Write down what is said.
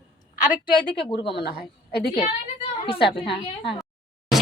আরেকটু এদিকে ঘুরবো মনে হয়, এদিকে হিসাবে। হ্যাঁ হ্যাঁ।